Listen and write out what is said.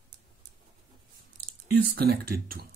is connected to.